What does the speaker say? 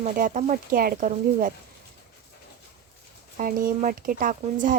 मध्ये आता मटके ॲड करून घेऊयात आणि मटके टाकून झाले.